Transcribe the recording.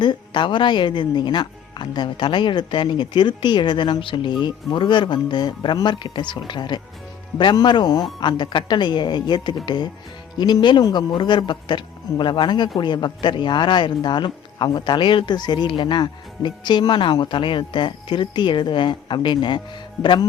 தவறாக எழுதியிருந்தீங்கன்னா அந்த தலையெழுத்தை நீங்கள் திருத்தி எழுதணும்னு சொல்லி முருகர் வந்து பிரம்மர்கிட்ட சொல்கிறாரு. பிரம்மரும் அந்த கட்டளையை ஏற்றுக்கிட்டு, இனிமேல் உங்கள் முருகர் பக்தர், உங்களை வணங்கக்கூடிய பக்தர் யாராக இருந்தாலும் அவங்க தலையெழுத்து சரியில்லைன்னா நிச்சயமாக நான் அவங்க தலையெழுத்தை திருத்தி எழுதுவேன் அப்படின்னு பிரம்ம.